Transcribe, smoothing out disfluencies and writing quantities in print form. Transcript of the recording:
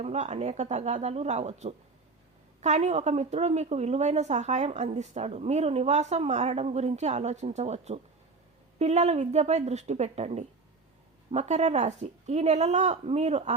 అనేక తగాదాలు రావచ్చు. కానీ ఒక మిత్రుడు మీకు విలువైన సహాయం అందిస్తాడు. మీరు నివాసం మారడం గురించి ఆలోచించవచ్చు. పిల్లల విద్యపై దృష్టి పెట్టండి. మకర రాశి. ఈ నెలలో మీరు